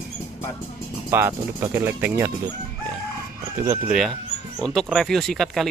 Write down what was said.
4. Untuk bagian lektengnya dulu ya. Seperti itu dulu ya. Untuk review singkat kali.